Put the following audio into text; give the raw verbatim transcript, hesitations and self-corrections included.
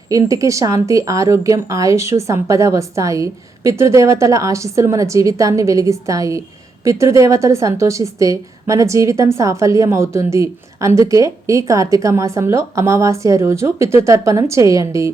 ఇంటికి శాంతి, ఆరోగ్యం, ఆయుష్, సంపద వస్తాయి. పితృదేవతల ఆశీస్సులు మన జీవితాన్ని వెలిగిస్తాయి. పితృదేవతలు సంతోషిస్తే మన జీవితం సాఫల్యం అవుతుంది. అందుకే ఈ కార్తీక మాసంలో అమావాస్య రోజు పితృతర్పణం చేయండి.